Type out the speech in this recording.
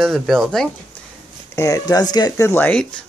Of the building. It does get good light.